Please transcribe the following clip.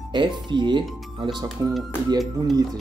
FE. Olha só como ele é bonito.